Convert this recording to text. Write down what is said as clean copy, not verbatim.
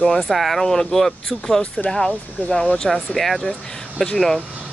Go inside. I don't want to go up too close to the house because I don't want y'all to see the address. But you know,